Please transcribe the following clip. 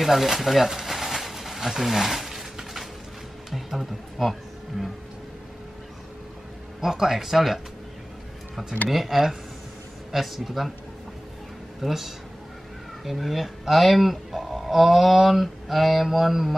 Kita lihat hasilnya. Apa tuh? Oh, ini. Oh, kok Excel ya? Font segini F S gitu kan. Terus ini I'm on.